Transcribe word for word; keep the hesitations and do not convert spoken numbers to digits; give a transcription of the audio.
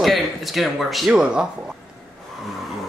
Getting, it's getting worse. You look awful.